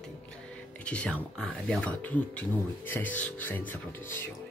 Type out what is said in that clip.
E abbiamo fatto tutti noi sesso senza protezione.